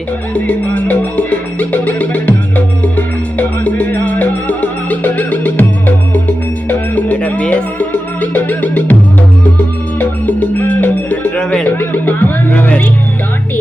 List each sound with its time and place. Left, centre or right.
0.3 s music: left
10.0 s music: left
11.3 s music: centre